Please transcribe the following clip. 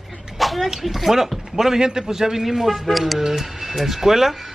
Bueno, mi gente, pues ya vinimos de la escuela.